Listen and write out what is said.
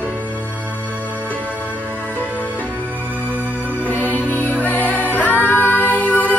Anywhere I would.